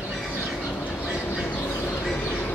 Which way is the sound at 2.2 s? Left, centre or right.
Left.